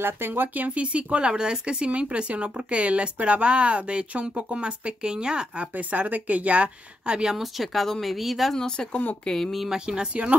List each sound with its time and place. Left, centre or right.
0.3 s a woman's voice: right
1.3 s a woman's voice: right
5.6 s a woman's voice: right
7.3 s speech: centre
8.5 s speech: left
9.5 s speech: centre
9.8 s a woman's voice: right